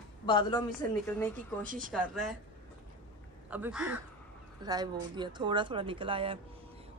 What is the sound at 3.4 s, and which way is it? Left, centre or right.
Speech, centre.